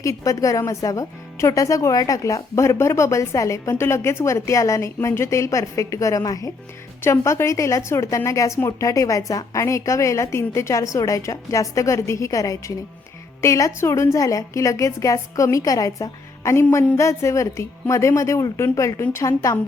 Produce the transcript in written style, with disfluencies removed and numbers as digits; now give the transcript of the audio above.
कितपत गरम असावं. छोटासा गोळा टाकला, भरभर बबल्स आले, पण तो लगेच वरती आला नाही, म्हणजे तेल परफेक्ट गरम आहे. चंपाकळी तेलात सोडताना गॅस मोठा ठेवायचा आणि एका वेळेला 3 ते 4 सोडायच्या, जास्त गर्दीही करायची नाही. तेलात सोडून झाल्या की लगेच गॅस कमी करायचा आणि मंद आचेवरती मध्ये मध्ये उलटून पलटून छान तांबूस.